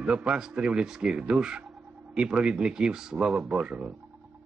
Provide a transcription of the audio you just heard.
До пастирів людських душ і провідників Слова Божого.